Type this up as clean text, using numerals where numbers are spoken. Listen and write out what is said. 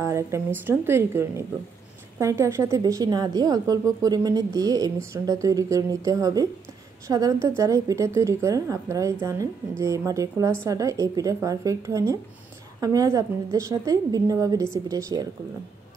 আর একটা মিশ্রণ তৈরি করে নেব। পানিটা একসাথে বেশি না দিয়ে অল্প অল্প পরিমাণে দিয়ে এই মিশ্রণটা তৈরি করে নিতে হবে। সাধারণত যারা এই পিঠা তৈরি করেন আপনারাই জানেন যে মাটির খোলা ছাড়া এই পিঠা পারফেক্ট হয় না। আমি আজ আপনাদের সাথে ভিন্নভাবে রেসিপিটা শেয়ার করলাম।